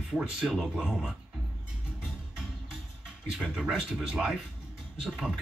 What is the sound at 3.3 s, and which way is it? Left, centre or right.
Speech, centre.